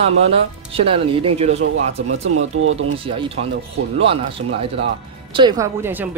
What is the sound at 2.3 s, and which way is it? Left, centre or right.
Speech, right.